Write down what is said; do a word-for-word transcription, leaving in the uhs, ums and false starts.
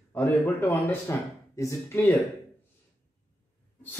Are you able to understand? Is it clear?